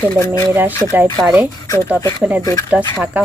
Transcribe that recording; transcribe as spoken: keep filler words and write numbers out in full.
ছেলে মেয়েরা সেটাই পারে। তো ততক্ষণে দুধটা ছাঁকা।